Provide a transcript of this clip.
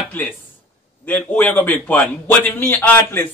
Heartless, then who you gonna beg pon? But if mi heartless,